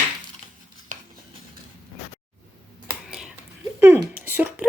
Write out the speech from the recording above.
Сюрприз.